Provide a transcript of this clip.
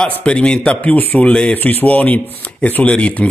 Sperimenta più sui suoni e sulle ritmiche.